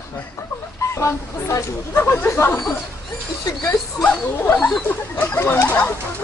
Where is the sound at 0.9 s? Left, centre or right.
Left.